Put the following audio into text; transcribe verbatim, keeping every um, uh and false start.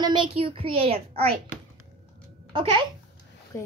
Gonna make you creative. All right. Okay? Okay.